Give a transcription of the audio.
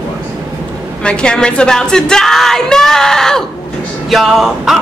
My camera's about to die. No! Y'all, I